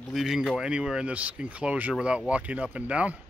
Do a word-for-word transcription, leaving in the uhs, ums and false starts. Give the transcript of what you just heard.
I believe you can go anywhere in this enclosure without walking up and down.